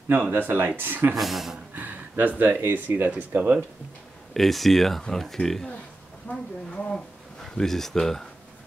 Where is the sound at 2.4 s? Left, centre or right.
Right.